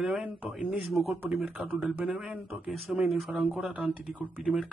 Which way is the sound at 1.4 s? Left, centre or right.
Right.